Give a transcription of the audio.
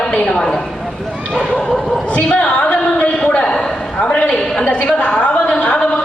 அப்படின்னுவாங்க. சிவ ஆகமங்கள் கூட அவர்களை அந்த சிவ ஆகமங்கள்.